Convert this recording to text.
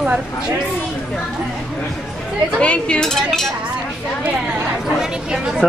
A lot of pictures. Thank you.